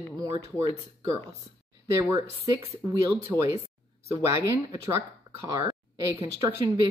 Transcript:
More towards girls. There were 6 wheeled toys. So wagon, a truck, a car, a construction